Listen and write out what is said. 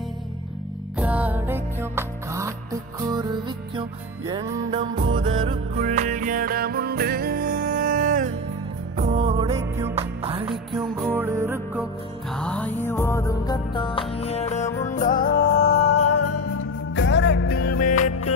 காடைக்கும் காட்டுக்குருவிக்கும் எண்டம் புதருக்குள் இடமுண்டு. கோடைக்கும் அடிக்கும் குளிருக்கும் தாய் ஒதுங்கத்தான் இடமுண்டா. கரட்டு மேட்டு.